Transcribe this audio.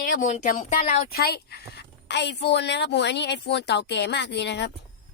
ครับผมถ้าเราใช้ iPhone นะครับผมอันนี้ iPhone เก่าแก่มากเลยนะครับ